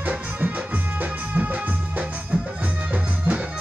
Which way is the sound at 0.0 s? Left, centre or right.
Right.